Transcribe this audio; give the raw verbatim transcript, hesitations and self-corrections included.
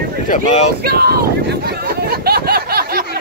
Good job, Miles. Go!